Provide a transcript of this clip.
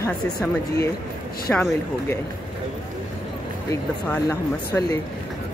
से समझिए शामिल हो गए। एक दफ़ा अल्लाहुम्मा सल्ली।